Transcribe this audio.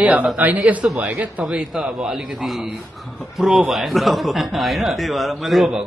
होइन, यस्तो भयो क्या, तपाईँ त अब अलिकति प्रो भयो नि त, होइन? त्यही भएर मैले। प्रो भएको।